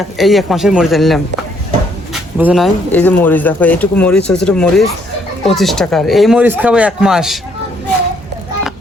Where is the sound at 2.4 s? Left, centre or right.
Centre.